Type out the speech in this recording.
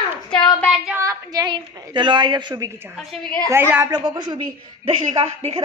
चलो बैठ जाओ आप यहीं। चलो आज अब शुभी की चांस। गाइस आप लोगों को शुभी दशल का दिख।